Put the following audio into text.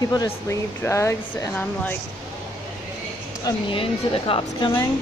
People just leave drugs and I'm like immune to the cops coming.